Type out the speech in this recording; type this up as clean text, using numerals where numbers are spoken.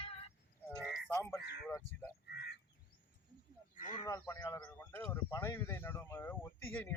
சாம்பள்ளி ஊராட்சியில் 100 நாள் பணியாளர்கள் கொண்டு ஒரு பனை விதை நடும் ஒத்திகை.